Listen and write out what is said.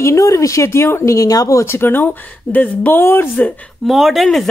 இன்னொரு விஷயத்தையும் நீங்க ஞாபகம் வச்சுக்கணும். This Bohr's model is